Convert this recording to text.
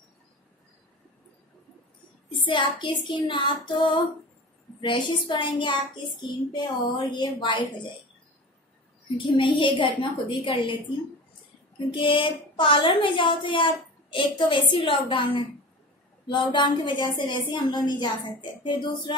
इससे आपकी स्किन ना तो रैशेस पड़ेंगे आपकी स्किन पे और ये वाइट हो जाएगी। क्योंकि मैं ये घर में खुद ही कर लेती हूँ, क्योंकि पार्लर में जाओ तो यार एक तो वैसे ही लॉकडाउन है, लॉकडाउन की वजह से वैसे ही हम लोग नहीं जा सकते, फिर दूसरा।